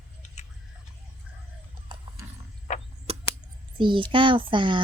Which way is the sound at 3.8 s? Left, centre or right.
Right.